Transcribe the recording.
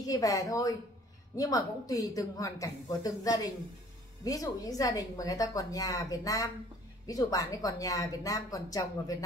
Khi về thôi. Nhưng mà cũng tùy từng hoàn cảnh của từng gia đình. Ví dụ những gia đình mà người ta còn nhà Việt Nam, ví dụ bạn ấy còn nhà Việt Nam, còn chồng ở Việt Nam.